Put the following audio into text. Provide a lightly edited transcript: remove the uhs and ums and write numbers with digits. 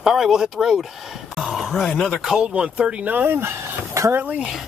All right, we'll hit the road. All right, another cold one, 39 currently.